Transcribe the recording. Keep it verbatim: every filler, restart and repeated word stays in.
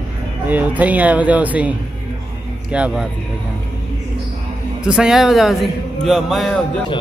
ये उत्थे ही आए वजह से। क्या बात है भाईजान, तुसां आए वजह से? या मैं।